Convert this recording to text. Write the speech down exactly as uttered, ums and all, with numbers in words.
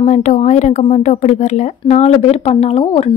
கமெண்ட்டோ ஆயிரம் கமெண்ட்டோ அப்படி வரல. நாலு பேர் பண்ணாலும் ஒரு.